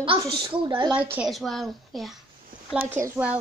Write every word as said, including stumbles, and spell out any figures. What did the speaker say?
After school though. Like it as well. Yeah. Like it as well.